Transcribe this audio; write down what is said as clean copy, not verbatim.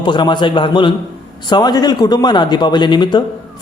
उपक्रमाचा एक भाग म्हणून समाजातील कुटुंबांना दीपावलीनिमित्त.